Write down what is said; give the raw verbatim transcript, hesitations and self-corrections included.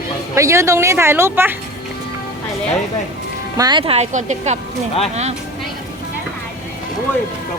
ไปยืนตรงนี้ถ่ายรูปปะ ไปไป มาให้ถ่ายก่อนจะกลับนี่มา โอ้ย.